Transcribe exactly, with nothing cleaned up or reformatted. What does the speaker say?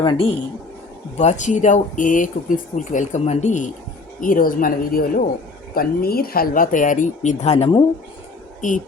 అండి, బాచీరావు ఏ కుకింగ్ స్కూల్కి welcome అండి. ఈరోజు మన వీడియోలో పన్నీర్ హల్వా తయారీ విధానము. ఈ.